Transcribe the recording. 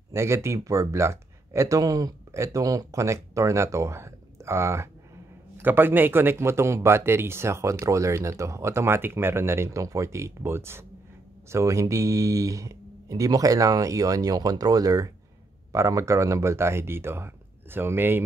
Negative for black. Etong connector na to, kapag na-connect mo tong battery sa controller na to, automatic meron na rin tong 48 volts. So, hindi mo kailangan i-on yung controller para magkaroon ng voltahe dito. So, may